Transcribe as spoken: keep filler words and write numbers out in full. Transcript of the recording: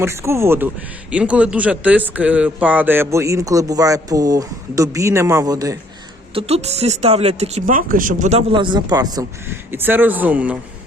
Морську воду. Інколи дуже тиск е, падає, або інколи буває по добі нема води. То тут всі ставлять такі баки, щоб вода була з запасом. І це розумно.